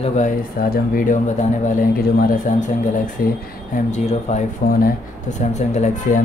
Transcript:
Hello guys, आज हम video में बताने वाले हैं कि जो हमारा Samsung Galaxy M05 phone है, तो सैमसंग गैलेक्सी।